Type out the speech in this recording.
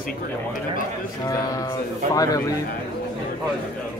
5 I lead.